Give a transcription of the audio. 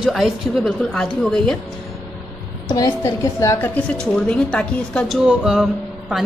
जो ice cube है बिल्कुल आधी हो गई है। तो मैंने इस तरीके से लगा करके इसे छोड़ देंगे ताकि इसका जो पानी।